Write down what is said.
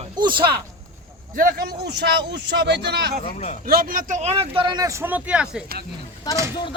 উষা, যেরকম উষা উৎসব, এই জন্য রবনাতে অনেক ধরনের সমিতি আছে, তারা জোর।